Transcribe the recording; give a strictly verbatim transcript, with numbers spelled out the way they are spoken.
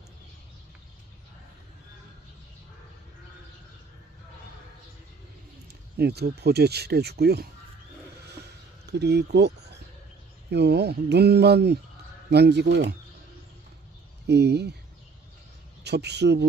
예, 도포제 칠해주고요. 그리고 요 눈만 남기고요. 이 접수.